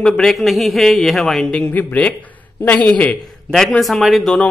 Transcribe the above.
Break नहीं है, यह वाइंडिंग भी ब्रेक नहीं है। That means हमारी दोनों।